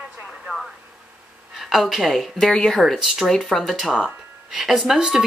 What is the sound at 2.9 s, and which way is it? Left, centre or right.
Speech, centre.